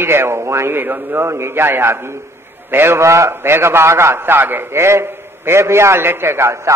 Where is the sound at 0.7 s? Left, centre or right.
Right.